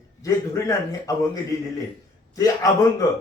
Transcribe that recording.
जे धुरीणांनी अभंग लिहिलेले ते अभंग.